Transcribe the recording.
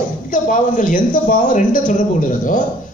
இந்த பாவங்கள் எந்த பாவம் ரெண்டை தொடர்பு கொள்கிறதோ.